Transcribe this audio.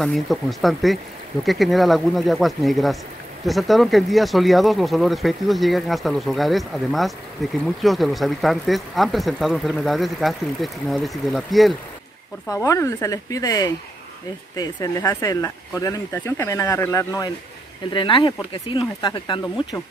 Constante, lo que genera lagunas de aguas negras. Resaltaron que en días soleados los olores fétidos llegan hasta los hogares, además de que muchos de los habitantes han presentado enfermedades gastrointestinales y de la piel. Por favor, se les pide, se les hace la cordial invitación que vengan a arreglar el drenaje, porque sí nos está afectando mucho.